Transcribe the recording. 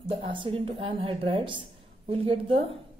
the acid into anhydrides, we'll get the